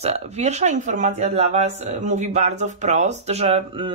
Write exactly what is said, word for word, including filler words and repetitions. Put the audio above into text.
Pierwsza informacja dla Was mówi bardzo wprost, że